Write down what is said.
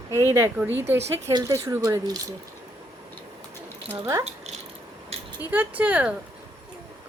এই দেখো, রিত এসে খেলতে শুরু করে দিয়েছে। বাবা, কি করছো?